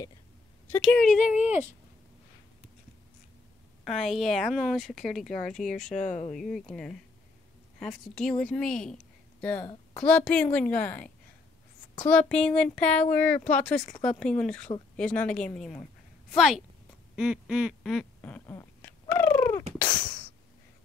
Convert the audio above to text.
Security, there he is. Yeah, I'm the only security guard here, so you're gonna have to deal with me, the Club Penguin guy. Club Penguin power. Plot twist, Club Penguin is not a game anymore. Fight!